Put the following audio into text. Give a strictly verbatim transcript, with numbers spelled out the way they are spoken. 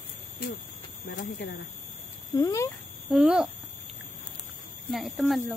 Yuk, merahnya ke darah. Ini ungu. Nah, itu mah.